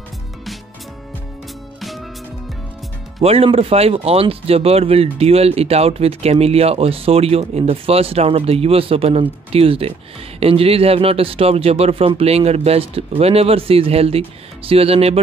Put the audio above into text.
World number 5 Ons Jabeur will duel it out with Camila Osorio in the first round of the US Open on Tuesday. Injuries have not stopped Jabeur from playing her best whenever she is healthy. She was unable